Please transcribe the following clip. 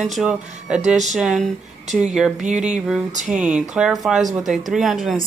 Essential addition to your beauty routine. Clarifies with a 300.